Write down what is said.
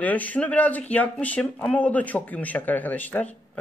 Şunu birazcık yakmışım ama o da çok yumuşak arkadaşlar.